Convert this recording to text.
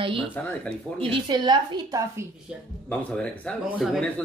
Ahí. Manzana de California. Y dice Laffy Taffy. Vamos a ver a qué sabe. Según Vamos a ver. Eso.